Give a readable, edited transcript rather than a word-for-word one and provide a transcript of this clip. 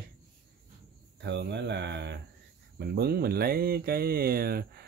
Thường á là mình bứng mình lấy cái.